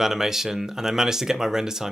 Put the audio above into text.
Animation, and I managed to get my render time